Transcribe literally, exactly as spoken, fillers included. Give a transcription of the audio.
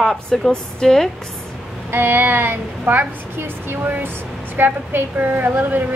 Popsicle sticks. And barbecue skewers, scrapbook paper, a little bit of